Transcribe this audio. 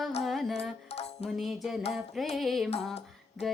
ಮುನಿಜನ ಪ್ರೇಮ.